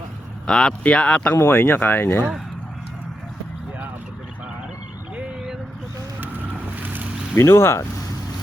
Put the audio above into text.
At iaatang mo ngayon niya, kaya niya. Iaabot ko ni pare. Hindi, ano mo to? Binuhat.